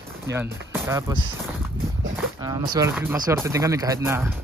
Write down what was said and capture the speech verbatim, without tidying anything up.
Yan. Tapos uh, maswerte, maswerte din kami kahit na.